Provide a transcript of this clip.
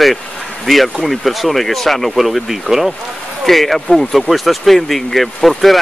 Di alcune persone che sanno quello che dicono, che appunto questa spending porterà.